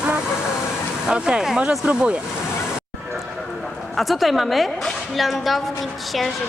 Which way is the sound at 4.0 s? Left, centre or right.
Centre.